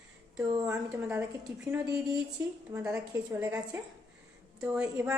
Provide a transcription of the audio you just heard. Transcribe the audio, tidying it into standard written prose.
তো আমি তোমার দাদাকে টিফিনও দিয়ে দিয়েছি, তোমার দাদা খেয়ে চলে গেছে। তো এবার।